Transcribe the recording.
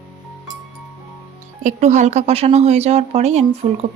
একটু হালকা কষানো হয়ে যাওয়ার পরেই আমি ফুলকপি।